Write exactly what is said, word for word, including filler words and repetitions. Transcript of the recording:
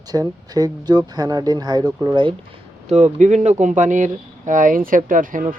Fexofenadine hydrochloride. তো বিভিন্ন কোম্পানির ইনসেপ্টার ফেনো।